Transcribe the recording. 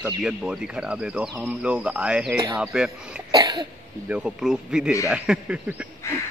तबीयत बहुत ही ख़राब है, तो हम लोग आए हैं यहाँ पे। देखो प्रूफ भी दे रहा है।